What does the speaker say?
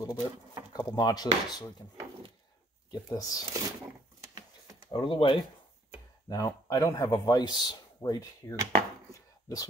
A little bit, a couple notches, just so we can get this out of the way. Now, I don't have a vise right here. This